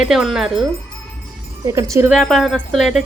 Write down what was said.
అయితే ఉన్నారు. ఇక్కడ చిరు వ్యాపారస్తులు అయితే.